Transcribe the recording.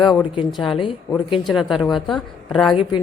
ఉడికించాలి. ఉడికించిన తర్వాత రాగి పిండి.